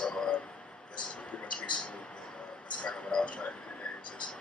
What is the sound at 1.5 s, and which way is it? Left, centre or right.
Speech, left.